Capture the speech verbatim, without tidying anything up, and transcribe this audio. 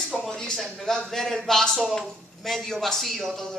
Como dicen, ¿verdad? Ver el vaso medio vacío todo.